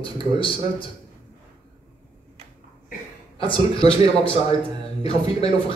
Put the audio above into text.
Vergrößert. Hat's zurück. Du hast mir mal gesagt, ich habe viel Velo.